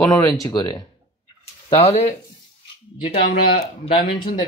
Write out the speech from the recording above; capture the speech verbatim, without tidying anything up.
পনেরো ইঞ্চি করে। তাহলে যেটা আমরা ডাইমেনশন।